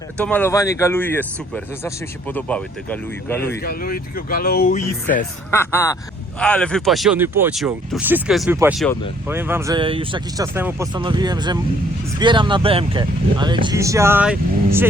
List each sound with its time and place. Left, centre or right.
0.2 s speech: centre
3.6 s speech: left
5.5 s speech: centre